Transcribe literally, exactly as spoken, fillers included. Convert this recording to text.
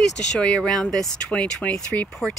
Pleased to show you around this twenty twenty-three Porte.